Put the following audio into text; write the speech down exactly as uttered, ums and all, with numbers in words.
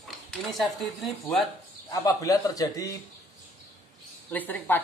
Ini safety ini buat apabila terjadi listrik.